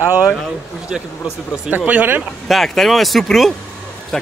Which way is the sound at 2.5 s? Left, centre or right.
Centre.